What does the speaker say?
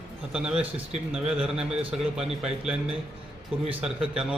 आता नव्या सिस्टीम, नव्या धरणामध्ये सगळं पाणी पाईपलाईनने, पूर्वीसारखं कॅनॉल.